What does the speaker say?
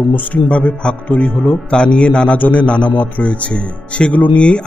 মসৃণভাবে ফাঁক তৈরি হলো তা নিয়ে নানাজনের নানা মত রয়েছে। সেগুলো নিয়েই।